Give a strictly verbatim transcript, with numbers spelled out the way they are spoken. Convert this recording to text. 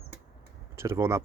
Czerwona.